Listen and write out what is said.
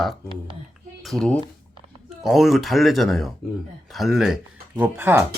두릅. 이거 달래잖아요. 달래. 이거 파.